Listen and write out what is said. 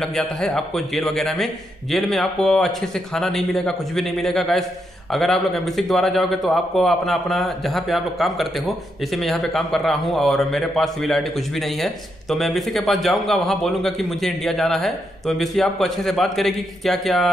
लग जाता है आपको जेल वगैरह में। जेल में आपको अच्छे से खाना नहीं मिलेगा, कुछ भी नहीं मिलेगा गाइस। अगर आप लोग एम्बेसी के द्वारा जाओगे तो आपको अपना अपना जहाँ पे आप लोग काम करते हो, जैसे मैं यहाँ पे काम कर रहा हूँ और मेरे पास सिविल आईडी कुछ भी नहीं है, तो मैं एम्बेसी के पास जाऊँगा, वहाँ बोलूँगा कि मुझे इंडिया जाना है, तो एम्बेसी आपको अच्छे से बात करेगी कि क्या क्या।